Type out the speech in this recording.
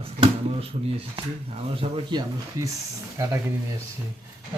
আজকে আনারস নিয়ে এসেছি। আনারস আবার কি, আনারস পিস কাটা কিনে নিয়ে এসেছি।